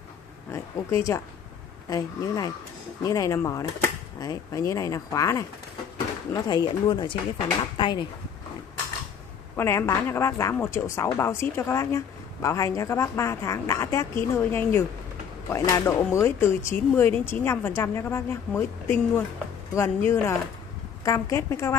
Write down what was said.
Đấy, ok chưa? Đây, như này là mở này. Đấy, và như này là khóa này. Nó thể hiện luôn ở trên cái phần nắp tay này. Đấy. Con này em bán cho các bác giá 1,6 triệu bao ship cho các bác nhé. Bảo hành cho các bác 3 tháng, đã test kín hơi nhanh nhừ. Gọi là độ mới từ 90 đến 95% nha các bác nhé. Mới tinh luôn. Gần như là cam kết với các bác.